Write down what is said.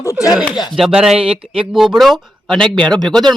જબર એક એક બોબડો અને એક બેરો ભેગો થયો.